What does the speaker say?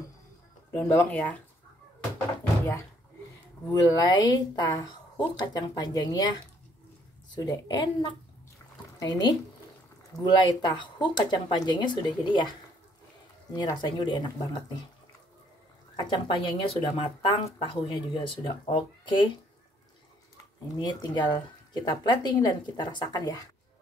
Daun bawang ya. Ini ya. Gulai tahu kacang panjangnya sudah enak. Nah, ini gulai tahu kacang panjangnya sudah jadi ya. Ini rasanya udah enak banget nih. Kacang panjangnya sudah matang, tahunya juga sudah oke. Ini tinggal kita plating dan kita rasakan ya.